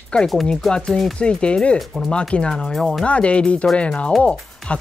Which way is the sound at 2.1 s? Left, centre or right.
Centre.